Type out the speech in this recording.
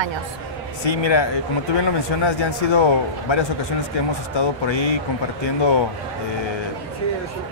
Años. Sí, mira, como tú bien lo mencionas, ya han sido varias ocasiones que hemos estado por ahí compartiendo.